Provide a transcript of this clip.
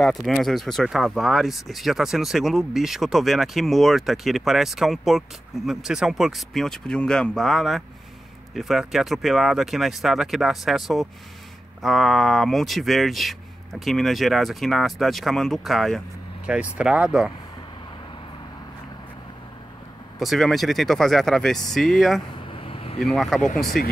Tudo bem, mais uma vez, professor Tavares. Esse já tá sendo o segundo bicho que eu tô vendo aqui morto aqui. Ele parece que é um porco, não sei se é um porco-espinho ou tipo de um gambá, né? Ele foi aqui atropelado aqui na estrada que dá acesso a Monte Verde, aqui em Minas Gerais, aqui na cidade de Camanducaia, que é a estrada, ó. Possivelmente ele tentou fazer a travessia e não acabou conseguindo.